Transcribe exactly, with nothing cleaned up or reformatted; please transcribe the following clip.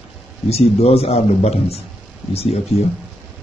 You see, those are the buttons you see up here.